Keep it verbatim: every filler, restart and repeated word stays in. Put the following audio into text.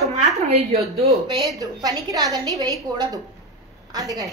మాత్రం వేయొద్దు, వేయద్దు, పనికి రాదండి, వేయకూడదు. అందుకని.